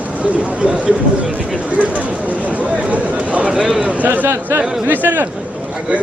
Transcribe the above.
Sir sir sir minister గారు.